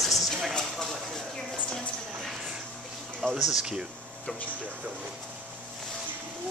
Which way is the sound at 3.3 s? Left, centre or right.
Centre.